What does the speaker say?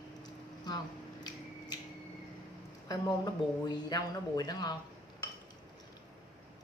Ngon. Khoai môn nó bùi đâu, nó bùi nó ngon.